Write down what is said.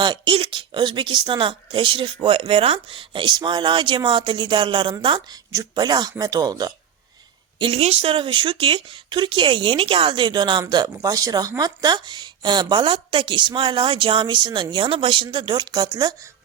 İlk Özbekistan'a teşrif veren İsmail Ağa cemaati liderlerinden Cübbeli Ahmet oldu. İlginç tarafı şu ki Türkiye'ye yeni geldiği dönemde Mübaşir Ahmet de Balat'taki İsmail Ağa Camisi'nin yanı başında dört katlı